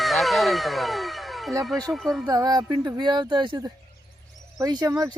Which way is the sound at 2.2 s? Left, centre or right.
Right.